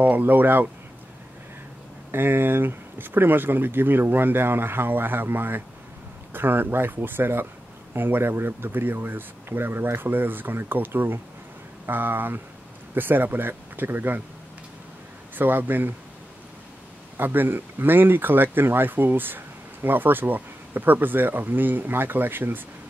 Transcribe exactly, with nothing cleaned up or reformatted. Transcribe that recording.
Loadout, and it's pretty much gonna be giving you the rundown on how I have my current rifle set up on whatever the, the video is, whatever the rifle is, it's gonna go through um, the setup of that particular gun. So I've been I've been mainly collecting rifles. Well, first of all, the purpose of me, my collections,